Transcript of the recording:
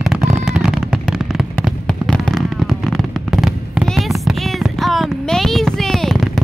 Wow. This is amazing.